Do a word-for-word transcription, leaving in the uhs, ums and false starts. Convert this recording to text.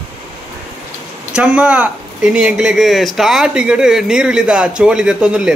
ಚಮ್ಮ ಇನಿ ಎಂಗ್ಲೆಗ್ ಸ್ಟಾರ್ಟಿಂಗ್ ನೀರುಳ್ಳಿದ ಚೋಲಿದ ತೊಂದ್ರೆ.